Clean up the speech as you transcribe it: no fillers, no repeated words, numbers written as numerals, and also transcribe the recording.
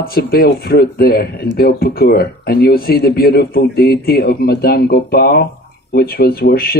Lots of bael fruit there in Belpukur, and you'll see the beautiful deity of Madan Gopal, which was worshipped.